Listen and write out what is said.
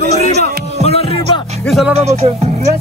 Arriba, mano arriba. Y se la damos en 3.